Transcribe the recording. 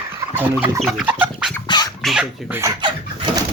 А ну йди сюди. Тихо, тихо, тихо.